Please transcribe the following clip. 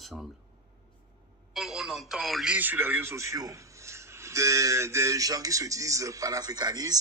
Ensemble. On entend, on lit sur les réseaux sociaux des gens qui se disent panafricanistes.